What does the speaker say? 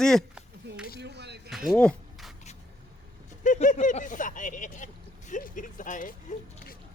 โอ้ นิสัย นิสัย